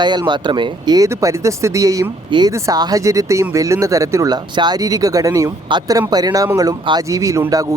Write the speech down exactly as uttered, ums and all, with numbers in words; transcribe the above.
മാത്രമേ ഏത് പരിതസ്ഥിതിയെയും ഏത് സാഹചര്യത്തെയും വെല്ലുന്ന തരത്തിലുള്ള ശാരീരിക ഘടനയും അത്തരം പരിണാമങ്ങളും ആ ജീവിയിൽ ഉണ്ടാകൂ.